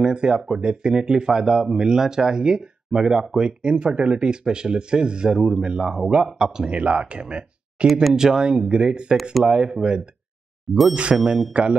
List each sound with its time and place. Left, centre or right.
0.0 s speech: centre
6.7 s speech: right
7.8 s speech: centre